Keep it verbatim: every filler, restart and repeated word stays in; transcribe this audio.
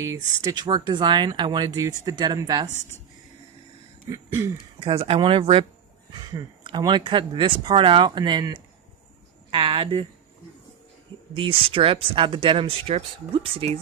Stitchwork design I want to do to the denim vest, because I want to rip, I want to cut this part out and then add these strips, add the denim strips. Whoopsie daisy.